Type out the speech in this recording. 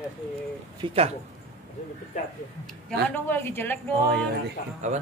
Vika. Jangan dong, gue lagi jelek dong. Oh iya. Apa?